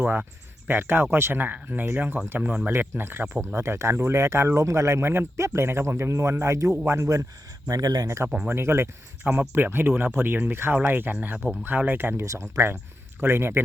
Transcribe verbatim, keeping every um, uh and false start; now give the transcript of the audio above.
ตัว แปดเก้า ก็ชนะในเรื่องของจำนวนเมล็ดนะครับผมเนาะแต่การดูแลการล้มกันอะไรเหมือนกันเปรียบเลยนะครับผมจำนวนอายุวันเดือนเหมือนกันเลยนะครับผมวันนี้ก็เลยเอามาเปรียบให้ดูนะครับพอดีมันมีข้าวไล่กันนะครับผมข้าวไล่กันอยู่ สอง แปลง ก็เลยเนี่ยเป็น